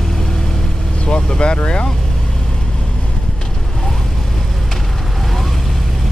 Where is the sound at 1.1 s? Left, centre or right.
Left.